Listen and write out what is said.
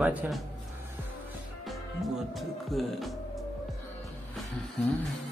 Вот такая.